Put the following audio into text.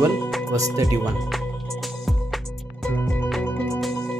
12 verse 31.